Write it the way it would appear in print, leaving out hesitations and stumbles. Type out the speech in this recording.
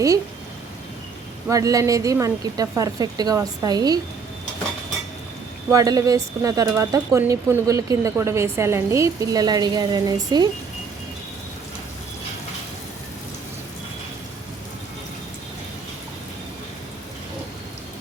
వడలు అనేది మనకి ఇట్లా పర్ఫెక్ట్గా వస్తాయి. వడలు వేసుకున్న తర్వాత కొన్ని పునుగుల కింద కూడా వేసేయాలండి, పిల్లలు అడిగారు అనేసి.